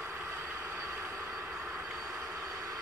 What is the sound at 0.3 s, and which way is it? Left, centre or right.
Train, right.